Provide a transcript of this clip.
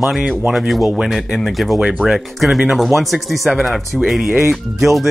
Money. One of you will win it in the giveaway brick. It's going to be number 167 out of 288, gilded.